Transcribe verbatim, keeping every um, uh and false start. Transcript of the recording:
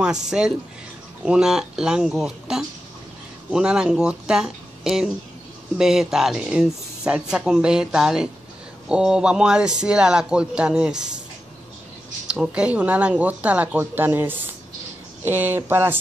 A hacer una langosta, una langosta en vegetales, en salsa con vegetales, o vamos a decir a la cortanés. Ok, una langosta a la cortanés. Eh, para